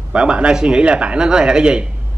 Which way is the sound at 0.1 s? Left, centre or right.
Centre.